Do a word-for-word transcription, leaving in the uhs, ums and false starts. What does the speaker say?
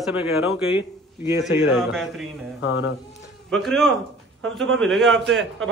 मैं कह रहा हूँ कि ये सही रहेगा, बेहतरीन है। हाँ ना बकरियों, हम सुबह मिलेंगे आपसे। अब।